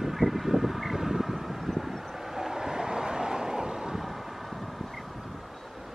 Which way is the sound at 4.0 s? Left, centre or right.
Centre.